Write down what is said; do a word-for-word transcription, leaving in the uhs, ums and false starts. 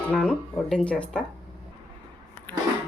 నేను వడ్డించేస్తా.